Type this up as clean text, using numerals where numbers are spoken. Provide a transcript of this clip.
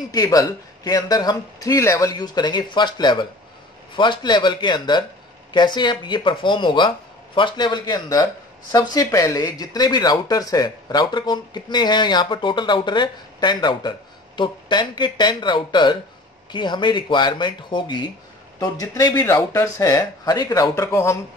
Table के अंदर हम 3 लेवल यूज करेंगे। फर्स्ट लेवल के अंदर कैसे अब ये परफॉर्म होगा? फर्स्ट लेवल के अंदर सबसे पहले जितने भी राउटर्स है, राउटर कौन कितने हैं यहाँ पर, टोटल राउटर है 10 राउटर। तो 10 के 10 राउटर की हमें रिक्वायरमेंट होगी। तो जितने भी राउटर्स है हर एक राउटर को हम